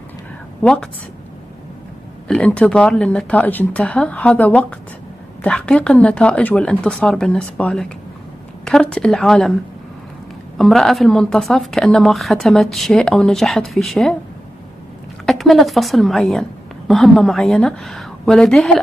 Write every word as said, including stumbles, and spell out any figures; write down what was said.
وقت الانتظار للنتائج انتهى، هذا وقت تحقيق النتائج والانتصار بالنسبة لك. كرت العالم، امرأة في المنتصف كأنما ختمت شيء أو نجحت في شيء، أكملت فصل معين، مهمة معينة، ولديها.